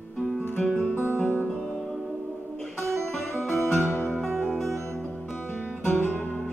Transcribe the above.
(no speech)